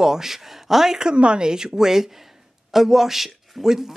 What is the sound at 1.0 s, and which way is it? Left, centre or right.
A woman's voice, right.